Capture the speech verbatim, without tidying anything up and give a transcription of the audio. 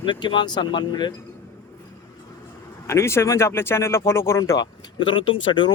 नक्की मान सन्मान मिळेल. आणि विषय म्हणजे आपल्या चॅनलला फॉलो करून ठेवा मित्रांनो, तुमच्यासाठी.